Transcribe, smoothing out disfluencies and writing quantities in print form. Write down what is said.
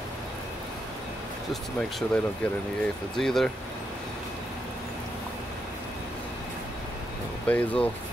Just to make sure they don't get any aphids either. Little basil.